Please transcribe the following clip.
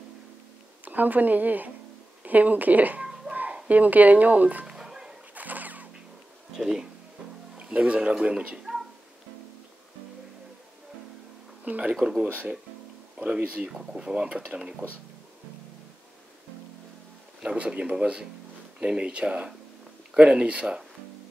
Impamvu ni iyihe? Yimbwire, yimbwire nyumve. Chérie, ndabizi naraguhemukiye, ariko rwose urabizi ko kuva wamfatira mu ikosa nagusabye imbabazi, nemeye icyaha, kandi n'iyi saha.